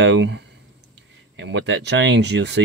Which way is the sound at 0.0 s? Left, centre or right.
Right.